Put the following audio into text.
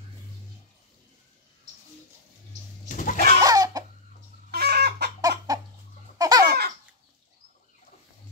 (no speech)